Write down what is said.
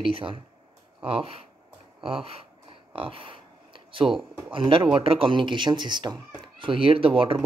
Is on, off, off, off. So underwater communication system. So here the water.